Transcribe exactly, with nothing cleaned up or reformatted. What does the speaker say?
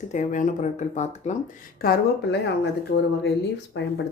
தேவையான பொருட்கள் பார்த்துக்கலாம். கருவேப்பிலை, அவங்க அதுக்கு ஒரு வகை லீவ்ஸ் பயன்படுத்த.